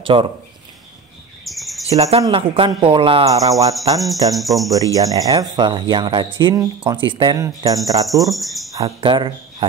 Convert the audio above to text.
Gacor. Silakan lakukan pola rawatan dan pemberian EF yang rajin, konsisten, dan teratur agar